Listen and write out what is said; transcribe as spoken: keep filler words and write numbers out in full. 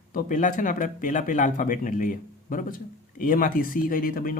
તો પહેલાં છે ને આપણે પહેલાં પહેલાં આલ્ફાબેટને જ લઈએ, બરાબર છે? એમાંથી સી કઈ રીતે બન્યો?